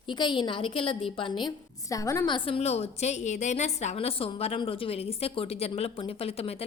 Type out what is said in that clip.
ఇక ఈ నారికేల దీపాన్ని శ్రావణ మాసంలో వచ్చే ఏదైనా శ్రావణ సోమవారం రోజు వెలిగిస్తే కోటి జన్మల పుణ్య ఫలితం అయితే